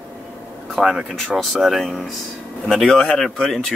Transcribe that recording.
Climate control settings. And then to go ahead and put it into